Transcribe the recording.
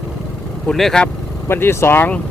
คุณเนี่ยครับ วันที่2